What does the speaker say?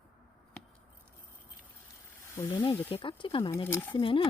원래는 이렇게 깍지가 만약에 있으면은.